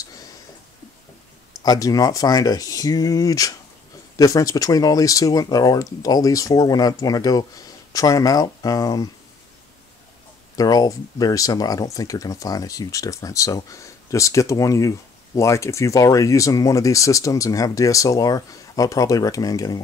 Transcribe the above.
I do not find a huge difference between all these two or all these four when I go try them out. They're all very similar. I don't think you're going to find a huge difference. So just get the one you like. If you've already using one of these systems and have a DSLR, I would probably recommend getting